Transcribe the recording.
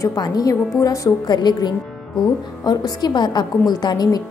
जो पानी है वो पूरा सोख कर ले ग्रीन को। और उसके बाद आपको मुल्तानी मिट्टी।